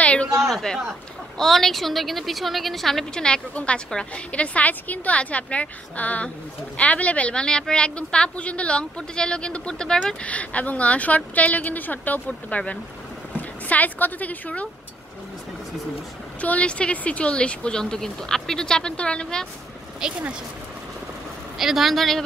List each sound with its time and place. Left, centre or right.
0.0 s a sound: centre
0.4 s a man's voice: centre
16.3 s speech: centre
20.0 s speech: centre
21.5 s a woman's voice: centre